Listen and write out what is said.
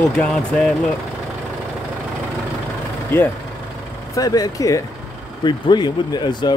Guards there, look. Yeah, fair bit of kit. Be brilliant, wouldn't it, as a